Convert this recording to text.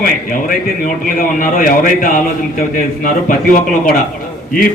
ఎవరైతే న్యూట్రల్ గా ఉన్నారో, ఎవరైతే ఆలోచన చేస్తున్నారో ప్రతి ఒక్కరు కూడా ఈ.